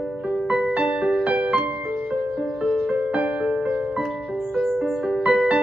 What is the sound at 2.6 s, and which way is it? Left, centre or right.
Music, centre.